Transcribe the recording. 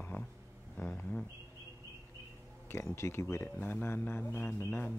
Getting jiggy with it. Na na na na na na.